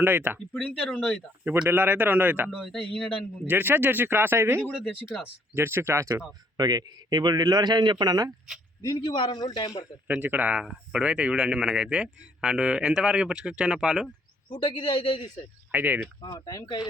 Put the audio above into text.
రెండో ఈత. ఇప్పుడు ఇంతే రెండో ఈత. ఇప్పుడు డెలివరీ అయితే రెండో ఈత. రెండో ఈత ఈనడానికి ఉంది. Jersey, Jersey cross ఇది? ఇది కూడా Jersey cross. Jersey cross. ఆ. ఓకే, ఇప్పుడు డెలివరీ ఏం చెప్పండి అన్న. దీనికి వారం రోజులు టైం పడుతుంది. ఫ్రెండ్స్, ఇక్కడ పొడవు అయితే చూడండి మనకైతే. అండ్ ఎంతవరకు ప్రిస్క్రిప్షన్ పాలు? పూటకి ఇది 5 5 ఇస్తాయి. 5 5. టైంకి 5.